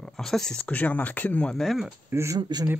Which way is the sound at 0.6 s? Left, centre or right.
Left.